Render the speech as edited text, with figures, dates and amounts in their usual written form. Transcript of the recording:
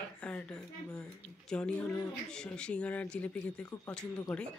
আর Johnny হলো সিঙ্গারা আর জিলেপি খেতে খুব পছন্দ করে।